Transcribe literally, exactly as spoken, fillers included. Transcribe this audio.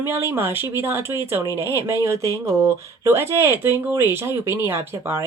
မီးယားလိမှာရှိပြီးသားအတွေ့အကြုံတွေနဲ့မန်ယူအသင်းကိုလိုအပ်တဲ့သွင်းဂိုးတွေရယူပေးနေတာဖြစ်ပါတယ်။